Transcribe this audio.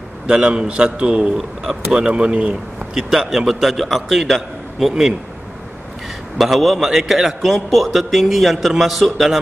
Dalam satu kitab yang bertajuk Aqidah Mukmin, bahawa malaikat ialah kelompok tertinggi yang termasuk dalam